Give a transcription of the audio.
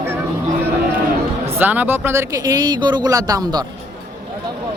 জানাবো আপনাদেরকে এই গরুগুলার দাম দর।